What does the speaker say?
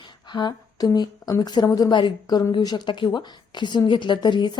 हा तुम्ही मिक्सरमधून बारीक करून घेऊ शकता किंवा खिसून घेतला तरीही.